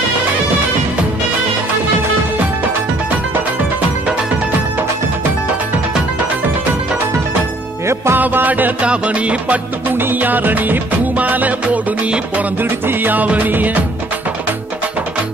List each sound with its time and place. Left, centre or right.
7.8 s music: right
8.2 s music: right
8.8 s music: centre
9.9 s music: right